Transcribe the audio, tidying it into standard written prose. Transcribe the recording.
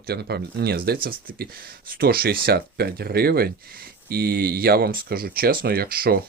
Я не пам'ятаю. Ні, здається, все-таки 165 гривень. І я вам скажу чесно, якщо